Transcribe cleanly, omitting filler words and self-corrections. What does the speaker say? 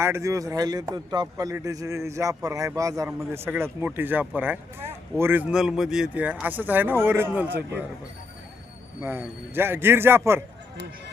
8 दिवस राहिले तर टॉप क्वालिटीचे जाफर आहे बाजारमध्ये, सगळ्यात मोठी जाफर आहे, ओरिजिनलमध्ये येते. असंच आहे ना ओरिजिनलचं? बरं बरं बरं. गिर जाफर.